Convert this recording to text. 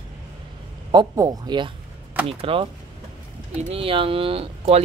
Oppo ya, micro. Ini yang